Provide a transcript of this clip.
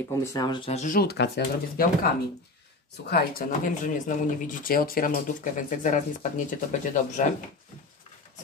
Pomyślałam, że trzeba żółtka, co ja zrobię z białkami. Słuchajcie, no wiem, że mnie znowu nie widzicie. Otwieram lodówkę, więc jak zaraz nie spadniecie, to będzie dobrze.